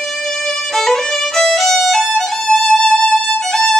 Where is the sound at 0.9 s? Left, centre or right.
Centre.